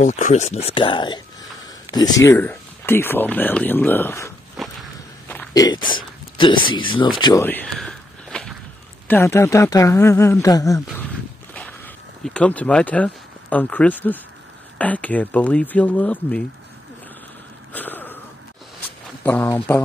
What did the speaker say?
Christmas guy. This year, they fall madly in love. It's the season of joy. Dun, dun, dun, dun, dun. You come to my town on Christmas? I can't believe you love me. Bum, bum.